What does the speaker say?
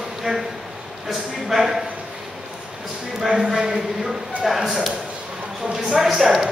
Then the speed by 5 will give you the answer. So besides that,